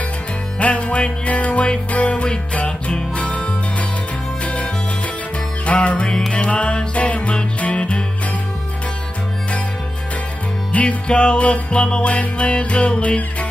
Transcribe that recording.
And when you're away for a week or two, I realize how much you do. You call the plumber when there's a leak.